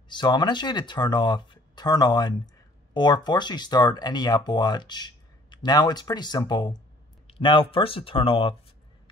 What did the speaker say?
So I'm going to show you to turn off, turn on, or force restart any Apple Watch. Now it's pretty simple. Now first to turn off,